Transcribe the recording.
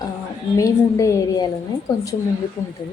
మేము ఉండే ఏరియాలోనే కొంచెం ముందుకు ఉంటుంది.